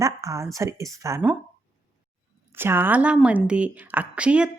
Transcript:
Answer ఇస్తాను. చాలామంది అక్షయ